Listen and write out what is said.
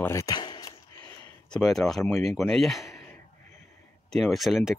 Barreta. Se puede trabajar muy bien con ella. Tiene excelente.